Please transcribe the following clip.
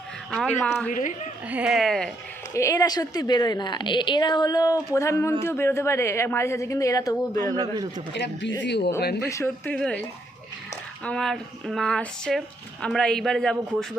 আমার মা বেরোয়। হ্যাঁ, এরা সত্যি বেরোয় না। এরা হলো প্রধানমন্ত্রীও বেরোতে পারে মাঝে সাঝে, কিন্তু এরা তবুও বেরোবে না। এরা বিজি ওম্যান। সত্যি তাই। আমার মা আসছে, আমরা এইবারে যাব ঘোষ।